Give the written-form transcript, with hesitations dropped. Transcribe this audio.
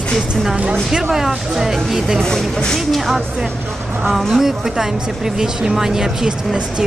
Естественно, она не первая акция и далеко не последняя акция. Мы пытаемся привлечь внимание общественности.